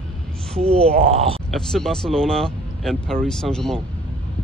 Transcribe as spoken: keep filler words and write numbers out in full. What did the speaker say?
Four. F C Barcelona and Paris Saint-Germain.